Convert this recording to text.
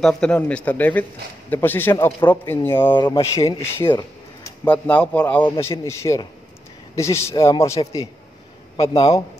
Good afternoon, Mr. David. The position of rope in your machine is here, but now for our machine is here. This is more safety. But now